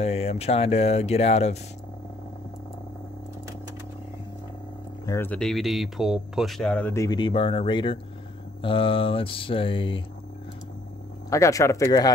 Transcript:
I'm trying to get out of. There's the DVD pull pushed out of the DVD burner reader. Let's see. I got to try to figure out how